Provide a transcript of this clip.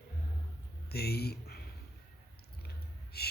23।